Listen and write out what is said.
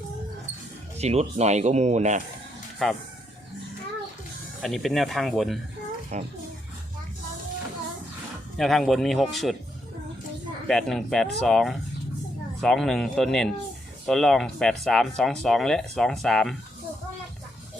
สิหลุดหน่อยก็มูนะ ครับ อันนี้เป็นแนวทางบน ครับ แนวทางบนมี 6 ชุด 81 82 21 ตัวเน้น ตัวรอง 83 22 และ 23